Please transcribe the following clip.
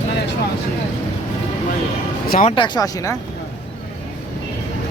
আচ্ছা, আমারটা 180 না?